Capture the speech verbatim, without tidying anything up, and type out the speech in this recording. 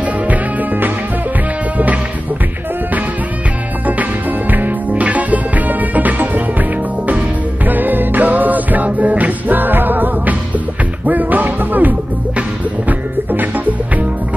Ain't no stopping us now. We're on the move.